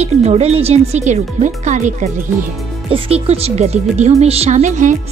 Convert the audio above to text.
एक nodal agency के रूप में कार्य कर रही है। इसकी कुछ गतिविधियों में शामिल हैं।